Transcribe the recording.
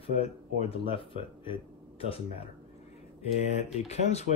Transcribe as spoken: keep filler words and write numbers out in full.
Foot or the left foot, it doesn't matter. And it comes with